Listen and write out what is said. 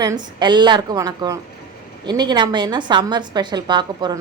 Friends, எல்லாருக்கும் வணக்கம். இன்றைக்கி நம்ம என்ன சம்மர் ஸ்பெஷல் பார்க்க போகிறோம்.